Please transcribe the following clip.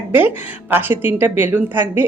পাশে তিনটা বেলুন থাকবে।